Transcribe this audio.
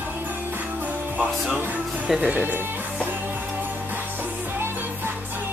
Awesome.